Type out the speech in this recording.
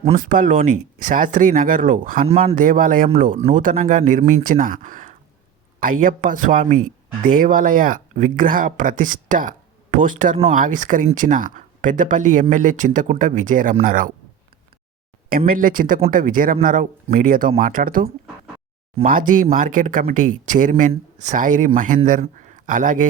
మున్సిపల్లోని శాస్త్రీ నగర్లో హనుమాన్ దేవాలయంలో నూతనంగా నిర్మించిన అయ్యప్ప స్వామి దేవాలయ విగ్రహ ప్రతిష్ట పోస్టర్ను ఆవిష్కరించిన పెద్దపల్లి ఎమ్మెల్యే చింతకుంట విజయరమణారావు. ఎమ్మెల్యే చింతకుంట విజయరమణారావు మీడియాతో మాట్లాడుతూ, మాజీ market committee chairman Sairi Mahender అలాగే.